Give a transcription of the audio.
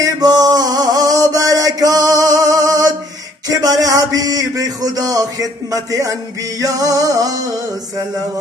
با برکات که بر حبیب خدا خدمت انبیا صلوات.